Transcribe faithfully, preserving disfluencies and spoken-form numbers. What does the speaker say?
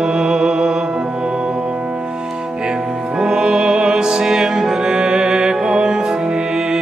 En vos siempre confío.